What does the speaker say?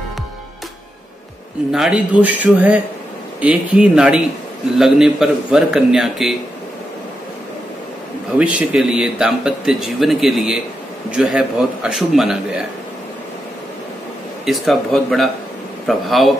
नाड़ी दोष जो है, एक ही नाड़ी लगने पर वर कन्या के भविष्य के लिए, दाम्पत्य जीवन के लिए जो है बहुत अशुभ माना गया है। इसका बहुत बड़ा प्रभाव।